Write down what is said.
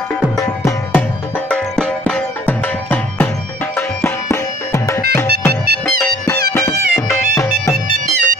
(no speech)